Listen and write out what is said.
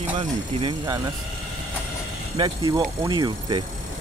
Ni tienen ganas, me activo unirte.